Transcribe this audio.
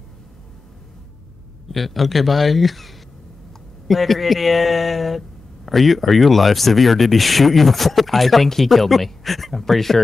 Yeah, okay, bye. Later, idiot. Are you alive, Civvie, or did he shoot you before? I think he killed me. I'm pretty sure.